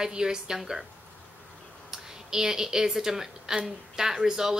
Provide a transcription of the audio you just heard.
Years younger. And that result.